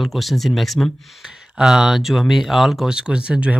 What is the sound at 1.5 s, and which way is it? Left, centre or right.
Speech, centre.